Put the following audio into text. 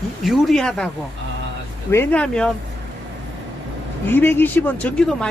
유리하다고. 아, 왜냐하면 220은 전기도 많이.